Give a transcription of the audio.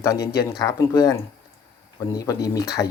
ตอนเย็นๆครับเพื่อนๆ วันนี้พอดีมีไข่